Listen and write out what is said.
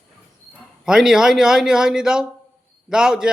হয়নি হয়নি হয়নি হয়নি, দাও দাও যে।